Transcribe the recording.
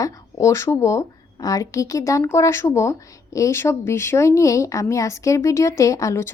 অশুভ আর কি কি দান করা শুভ, এই সব বিষয় নিয়েই আমি আজকের ভিডিওতে আলোচনা।